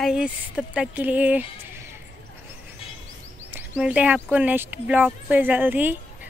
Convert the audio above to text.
Guys, तब तक के लिए मिलते हैं आपको नेक्स्ट ब्लॉग पे जल्द ही।